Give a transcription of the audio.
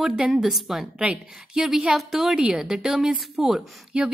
Than this one, right? Here we have third year, the term is 4. Here